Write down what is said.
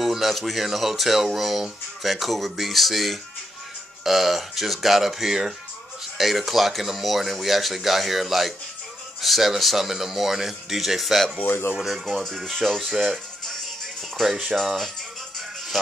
Nuts. We here in the hotel room, Vancouver, BC. Just got up here. It's 8 o'clock in the morning. We actually got here at like 7 something in the morning. DJ Fat Boy's over there going through the show set for Kreayshawn.